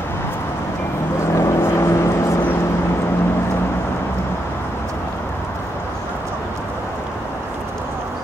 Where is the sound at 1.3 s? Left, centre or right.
Left.